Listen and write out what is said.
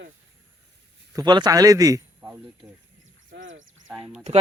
तुपाला चांगली आहे ती. पावलं तर. टायमात.